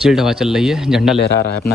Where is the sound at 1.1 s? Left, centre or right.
Left.